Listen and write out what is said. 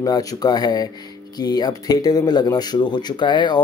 में आ चुका है कि अब थिएटरों में लगना शुरू हो चुका है।